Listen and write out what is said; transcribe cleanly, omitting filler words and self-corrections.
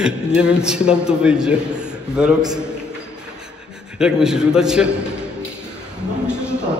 Nie wiem, czy nam to wyjdzie. Velox, jak myślisz, uda ci się? No myślę, że tak.